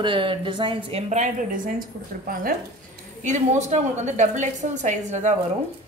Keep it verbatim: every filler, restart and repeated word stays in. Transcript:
Designs, embroidery designs கொடுத்துருப்பாங்க. இது மோஸ்ட்டாக உங்களுக்கு வந்து டபுள் எக்ஸல் சைஸில் தான் வரும்.